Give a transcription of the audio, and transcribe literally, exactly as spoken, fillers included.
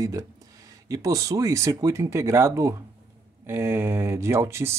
E possui circuito integrado é, de altíssima.